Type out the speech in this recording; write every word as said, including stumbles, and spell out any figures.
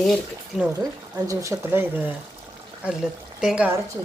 இருக்குது. இன்னொரு அஞ்சு நிமிஷத்தில் இதை அதில் தேங்காய் அரைச்சி.